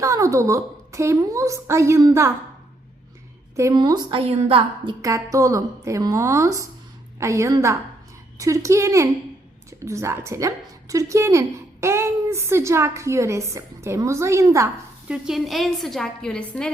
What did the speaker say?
Anadolu Temmuz ayında, dikkatli olun, Temmuz ayında Türkiye'nin, düzeltelim, Türkiye'nin en sıcak yöresi, Temmuz ayında Türkiye'nin en sıcak yöresi.